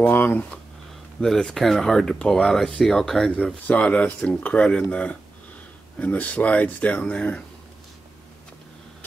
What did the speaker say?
Long that it's kind of hard to pull out. I see all kinds of sawdust and crud in the slides down there.